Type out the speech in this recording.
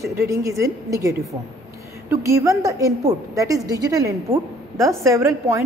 Reading is in negative form. To given the input, that is digital input, the several points.